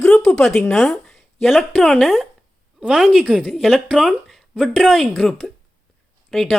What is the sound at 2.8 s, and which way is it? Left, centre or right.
Speech, centre.